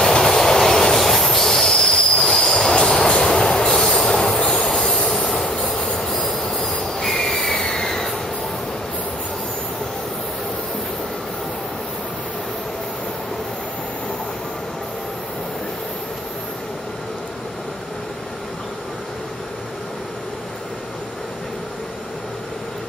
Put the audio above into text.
(no speech)